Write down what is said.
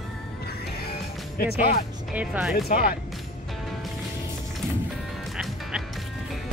It's hot. It's hot. It's hot.